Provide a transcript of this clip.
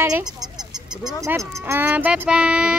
Đi. Bye bye.